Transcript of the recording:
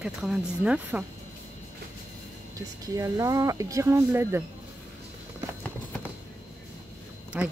99. Qu'est-ce qu'il y a là? Guirlande LED. Avec